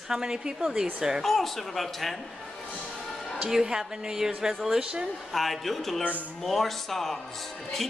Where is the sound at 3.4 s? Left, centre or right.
Centre.